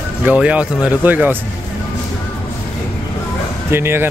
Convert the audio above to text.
Gal jautieną rytoj gausim? Tie nieko.